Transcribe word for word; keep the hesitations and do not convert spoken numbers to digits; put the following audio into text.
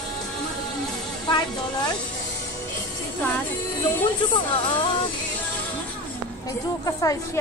Five dollars. This one. Zungbun chu ka nga a. Hei chu ka size.